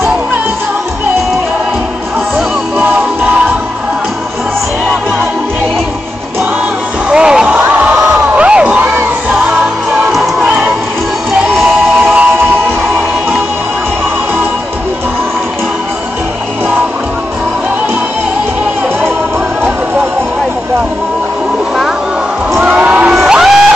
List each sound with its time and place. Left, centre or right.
7.1 s slam: centre
8.3 s crowd: centre
9.8 s music: centre
12.0 s music: right
22.6 s a sound: centre
23.1 s music: centre